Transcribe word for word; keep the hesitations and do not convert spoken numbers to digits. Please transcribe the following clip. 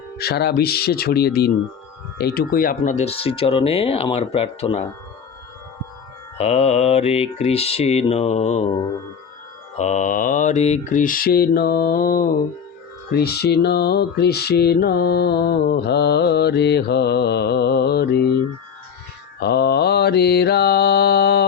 সারা বিশ্বে ছড়িয়ে দিন। এইটুকুই আপনাদের শ্রীচরণে আমার প্রার্থনা। হরে কৃষ্ণ হরে কৃষ্ণ কৃষ্ণ কৃষ্ণ হরে হরে, হরে রাম।